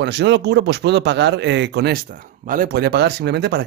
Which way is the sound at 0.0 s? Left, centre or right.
Right.